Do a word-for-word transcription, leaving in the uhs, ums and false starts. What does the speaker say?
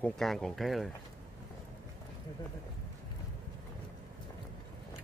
โครงกลางของแท้เลย